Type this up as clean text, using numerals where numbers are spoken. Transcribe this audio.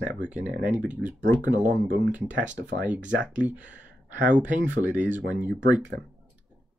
Network in it, and anybody who's broken a long bone can testify exactly how painful it is when you break them.